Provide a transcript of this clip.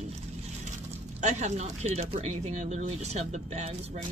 I have not kitted up or anything. I literally just have the bags right